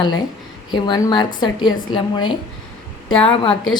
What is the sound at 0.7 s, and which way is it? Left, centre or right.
A woman's voice, centre.